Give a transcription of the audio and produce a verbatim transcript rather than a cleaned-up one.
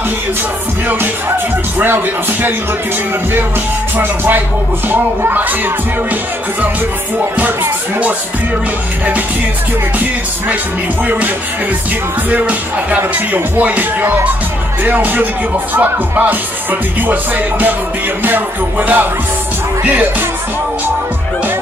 Is unfamiliar. I keep it grounded. I'm steady looking in the mirror, trying to right what was wrong with my interior. Cause I'm living for a purpose that's more superior. And the kids killing kids is making me wearier. And it's getting clearer. I gotta be a warrior, y'all. They don't really give a fuck about us, but the U S A will never be America without us. Yeah.